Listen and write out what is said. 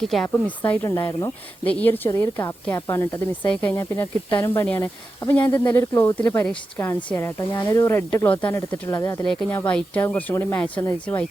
Cap മിസ്സായിട്ടുണ്ടായിരുന്നു. ഈ ഒരു ചെറിയൊരു ക്യാപ്പാണ് കേട്ടോ. അത് മിസ്സായി കഴിഞ്ഞാൽ പിന്നെ കിട്ടാനും പണിയാണ്. അപ്പോൾ ഞാൻ എന്തായാലും ഒരു ക്ലോത്തിൽ പരീക്ഷിച്ച് കാണിച്ചു തരാം കേട്ടോ. ഞാനൊരു റെഡ് ക്ലോത്താണ് എടുത്തിട്ടുള്ളത്. അതിലേക്ക് ഞാൻ വൈറ്റാവും കുറച്ചും കൂടി മാച്ചെന്ന് വെച്ച് വൈറ്റ്.